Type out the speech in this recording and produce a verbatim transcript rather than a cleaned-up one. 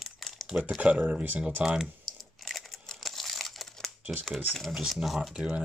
with the cutter every single time, just 'cause I'm just not doing